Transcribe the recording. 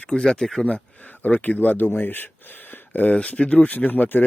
Взяти, якщо на роки два думаєш. З підручних матеріалів.